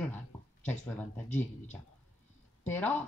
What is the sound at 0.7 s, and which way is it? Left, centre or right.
Speech, centre.